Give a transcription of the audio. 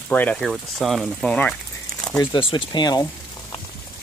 Bright out here with the sun and the phone. All right, here's the switch panel.